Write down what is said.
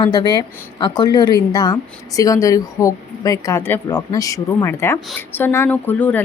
On the way ಕೊಲ್ಲೂರಿಂದ ಸಿಗಂದೂರಿಗೆ ಹೋಗಬೇಕಾದ್ರೆ ವ್ಲಾಗ್ನ ಶುರು ಮಾಡಿದೆ. ಸೊ ನಾನು ಕೊಲ್ಲೂರಲ್ಲಿ.